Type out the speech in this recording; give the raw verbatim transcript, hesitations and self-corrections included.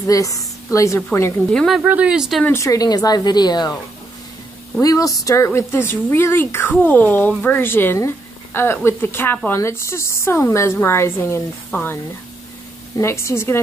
This laser pointer can do. My brother is demonstrating as I video. We will start with this really cool version uh, with the cap on that's just so mesmerizing and fun. Next, he's gonna